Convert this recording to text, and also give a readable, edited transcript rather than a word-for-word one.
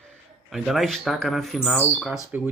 Ainda na estaca, na final, o Cássio pegou.